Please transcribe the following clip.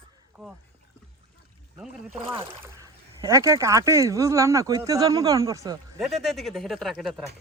লুঙ্গির ভিতরে মাছ। এক এক আটে বুঝলাম না কইতে জন্মগ্রহণ করছো। দে দে দে, দিকে দে, এটা রাখ, এটা রাখ।